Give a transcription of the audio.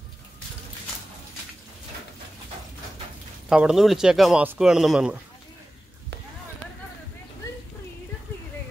അവിടെ നിന്ന് വിളിച്ചേക്കാം മാസ്ക് വേണമെന്ന് പറഞ്ഞു.